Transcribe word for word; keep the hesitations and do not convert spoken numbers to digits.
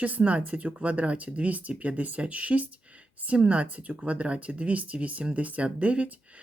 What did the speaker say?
шістнадцять у квадраті – двісті п'ятдесят шість, сімнадцять у квадраті – двісті вісімдесят дев'ять.